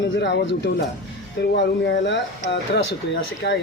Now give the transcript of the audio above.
जर आवाज उठवला तर वाळू मिळायला त्रास होतोय, असं काय?